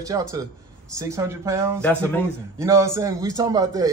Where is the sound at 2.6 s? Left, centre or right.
Centre.